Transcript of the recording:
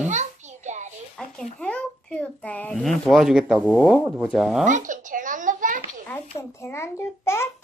Help you, Daddy. I can help you, Daddy. 도와주겠다고. 어디 보자. I can turn on the vacuum. I can turn on the vacuum.